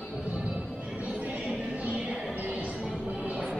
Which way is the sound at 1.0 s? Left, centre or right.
Right.